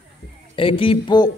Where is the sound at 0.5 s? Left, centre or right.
Left.